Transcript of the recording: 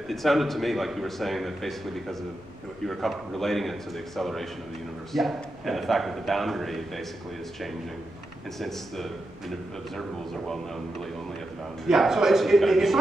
It sounded to me like you were saying that basically because of, you were relating it to the acceleration of the universe. Yeah. And the fact that the boundary basically is changing, and since the observables are well known really only at the boundary. Yeah, so it's not.